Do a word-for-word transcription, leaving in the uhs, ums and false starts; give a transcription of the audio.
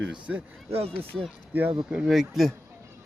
Birisi. Biraz da size Diyarbakır renkli.